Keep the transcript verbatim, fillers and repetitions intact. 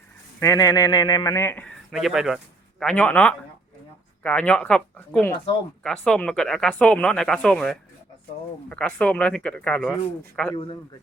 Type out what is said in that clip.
แน่แน่แน่แน่แน่มาแน่นายจะไปด้วยกาเหาะเนาะ กาเหาะครับ กุ้ง กาส้ม กาส้มเนาะเกิดอากาส้มเนาะไหนกาส้มเลย กาส้ม อากาส้มแล้วที่เกิดอากาหรอ คิวคิวหนึ่ง